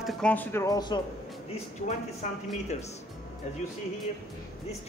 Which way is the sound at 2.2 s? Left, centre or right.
Left.